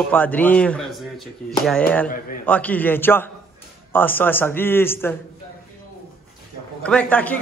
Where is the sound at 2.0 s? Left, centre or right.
Left.